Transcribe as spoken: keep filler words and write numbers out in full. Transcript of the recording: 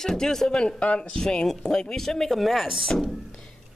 Should do something on the stream. Like, we should make a mess.